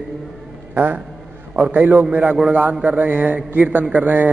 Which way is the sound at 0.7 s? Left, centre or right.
Right.